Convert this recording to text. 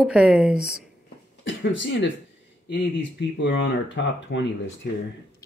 Lopez. I'm seeing if any of these people are on our top 20 list here.